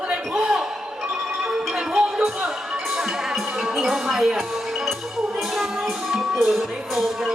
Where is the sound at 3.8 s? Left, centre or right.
Centre.